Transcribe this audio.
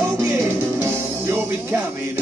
You're becoming.